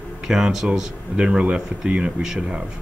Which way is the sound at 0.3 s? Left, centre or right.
Centre.